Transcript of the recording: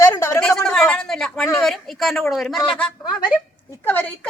പ്രത്യേകിച്ചൊന്നും കാണാനൊന്നുമില്ല. വണ്ടി വരും, ഇക്കാന്റെ കൂടെ വരും. വരില്ലക്കാ? ആ വരും, ഇക്ക വരും, ഇക്ക.